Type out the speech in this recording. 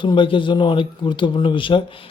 নতুন বাইকের জন্য অনেক গুরুত্বপূর্ণ বিষয়।